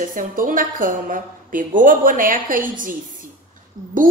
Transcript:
Sentou na cama, pegou a boneca e disse: Bu.